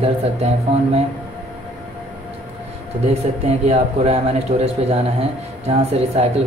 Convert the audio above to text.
कर सकते हैं फ़ोन में। तो देख सकते हैं कि आपको RAM and storage पे जाना है, जहाँ से रिसाइकल।